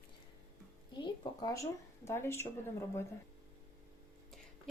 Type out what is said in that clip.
І покажу далі, що будемо робити.